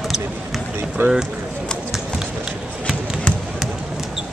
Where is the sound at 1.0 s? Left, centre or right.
Right.